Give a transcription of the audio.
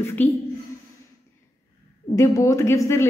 50. They both gives the.